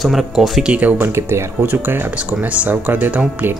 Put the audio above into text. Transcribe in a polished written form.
तो हमारा coffee cake है वो बन के तैयार हो चुका है। अब इसको मैं सर्व कर देता हूँ प्लेट।